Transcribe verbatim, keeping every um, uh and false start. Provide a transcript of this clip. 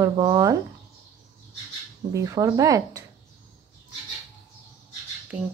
For ball, B for bat. Pink.